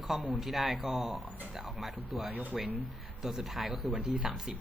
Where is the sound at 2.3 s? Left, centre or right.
Right.